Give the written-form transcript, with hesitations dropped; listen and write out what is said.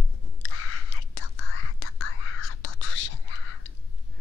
啊，糟糕啦，糟糕啦，耳朵出血啦！